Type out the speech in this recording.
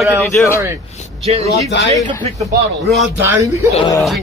Did you do? Sorry. Jacob picked the bottle. We're all dying.